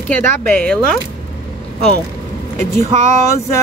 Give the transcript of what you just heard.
Aqui é da Bela, ó, é de rosa.